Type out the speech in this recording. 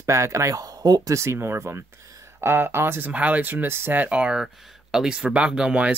Back, and I hope to see more of them. Honestly, some highlights from this set are, at least for Bakugan-wise,